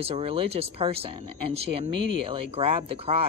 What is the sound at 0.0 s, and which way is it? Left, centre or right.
Speech, right.